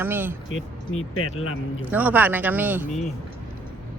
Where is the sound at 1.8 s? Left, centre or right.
Centre.